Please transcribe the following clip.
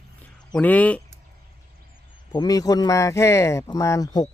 วันนี้ ผมมีคนมาแค่ประมาณ6